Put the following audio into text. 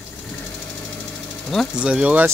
А, завелась.